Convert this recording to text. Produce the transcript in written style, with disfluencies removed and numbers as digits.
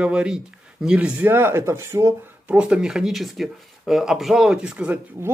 Говорить. Нельзя это все просто механически обжаловать и сказать,